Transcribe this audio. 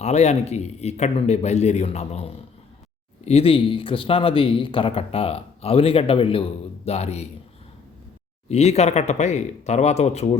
ఆలయానికి ఇక్కడి నుండే బయలుదేరి ఉన్నాము. ఇది కృష్ణానది కరకట్ట, అవనిగడ్డ వెళ్ళు దారి. ఈ కరకట్టపై తర్వాత వచ్చు.